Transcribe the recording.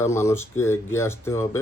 মানুষকে এগিয়ে আসতে হবে।